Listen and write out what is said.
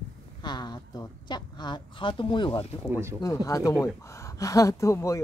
ハートちゃん、ハート模様があるよ、ここに。うん、ハート模様。ハート模様。